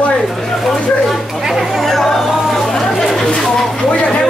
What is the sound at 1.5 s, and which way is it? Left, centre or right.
Chatter, centre.